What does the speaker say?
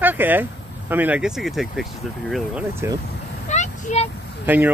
Okay. I mean, I guess you could take pictures if you really wanted to. Hang your